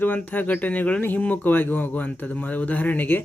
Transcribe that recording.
ಇರುವಂತಹ ಘಟನೆಗಳನ್ನು ಹಿಮ್ಮುಖವಾಗಿ ಹೋಗುವಂಥದ್ದು. ಉದಾಹರಣೆಗೆ.